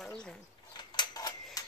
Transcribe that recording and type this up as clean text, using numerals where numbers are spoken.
Frozen.